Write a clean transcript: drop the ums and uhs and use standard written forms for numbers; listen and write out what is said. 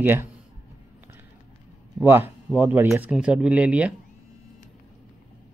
गया। वाह बहुत बढ़िया, स्क्रीनशॉट भी ले लिया।